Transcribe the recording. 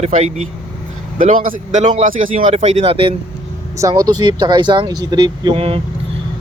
RFID. Dalawang klase kasi yung RFID natin. Isang AutoSweep tsaka isang Easy Trip. Yung